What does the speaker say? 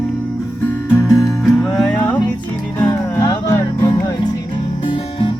তোমায় আমি চিনি না, আবার বোধহয় চিনি।